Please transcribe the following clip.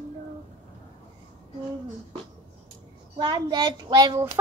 Landed level.